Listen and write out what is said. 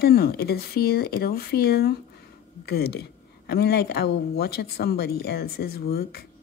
Don't know, it don't feel good. I mean, like, I will watch at somebody else's work.